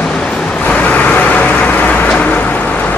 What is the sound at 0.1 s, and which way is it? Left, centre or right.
Vehicle, centre.